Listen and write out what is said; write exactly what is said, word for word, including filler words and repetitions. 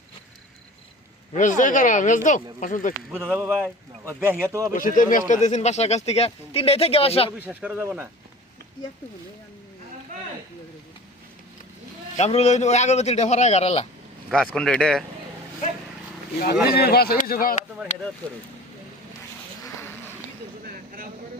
মেজ দে করা মেজ দাও আসল দেখ। বুঝা যাবো ভাই, ও বেহিয়া তো ওষুধে মেজটা দিয়েছেন বাসার কাছ থেকে তিনটাই থেকে বাসা। বিশ্বাস করা যাবো না। কামরুল ওই আগরবাতিটা হরায় গারালা। গাছ কোনটা এটা? এই যে গাছ, এই যে গাছ। তোমার হেদায়েত করুক।